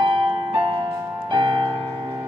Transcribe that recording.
(no speech)